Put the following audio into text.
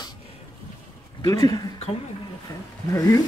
Come on. No.